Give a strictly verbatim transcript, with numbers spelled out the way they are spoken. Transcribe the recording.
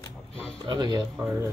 Probably get harder.